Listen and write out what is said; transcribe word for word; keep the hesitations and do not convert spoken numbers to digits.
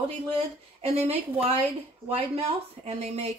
Lid, and they make wide, wide mouth, and they make